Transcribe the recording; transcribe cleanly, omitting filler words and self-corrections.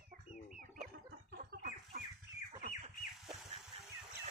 Oo.